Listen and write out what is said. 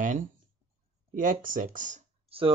N XX. So.